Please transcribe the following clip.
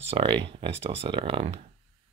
Sorry, I still said it wrong.